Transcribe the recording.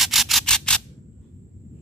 (no speech)